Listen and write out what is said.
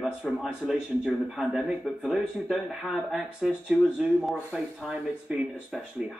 Us from isolation during the pandemic, but for those who don't have access to a Zoom or a FaceTime, it's been especially